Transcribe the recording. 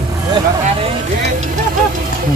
Kula kari.